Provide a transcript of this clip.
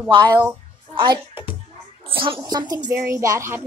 While something very bad happened.